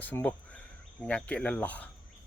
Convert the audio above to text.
Sembuh penyakit lelah.